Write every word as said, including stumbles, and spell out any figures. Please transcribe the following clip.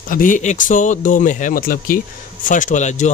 अभी एक सौ दो में है, मतलब कि फर्स्ट वाला जो।